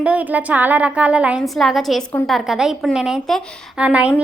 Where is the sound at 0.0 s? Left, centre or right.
Right.